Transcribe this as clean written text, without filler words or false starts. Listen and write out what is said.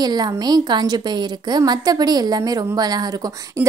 எல்லாமே காஞ்சு போயிருக்கு. மற்றபடி எல்லாமே ரொம்ப அழகாக இருக்கும். இந்த